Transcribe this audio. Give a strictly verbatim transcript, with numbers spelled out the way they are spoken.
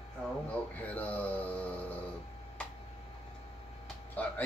No. No, had a. Uh,